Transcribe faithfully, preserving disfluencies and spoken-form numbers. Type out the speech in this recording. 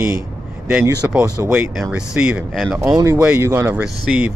Then you're supposed to wait and receive him. And the only way you're gonna receive